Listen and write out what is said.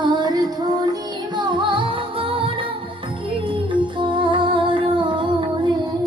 স্বার্থ নিমগ্ন কি কারণে?